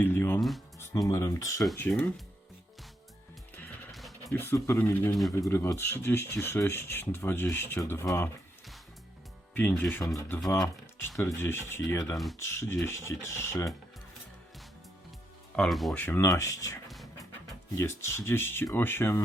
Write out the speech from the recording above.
Milion z numerem trzecim. I w Supermilionie wygrywa 36, 22, 52, 41, 33 albo 18. Jest 38.